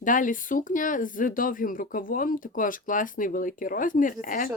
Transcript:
Далі сукня з довгим рукавом, також класний великий розмір.